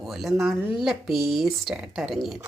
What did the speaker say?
പോലെ നല്ല പേസ്റ്റായിട്ട് അരഞ്ഞിട്ട്.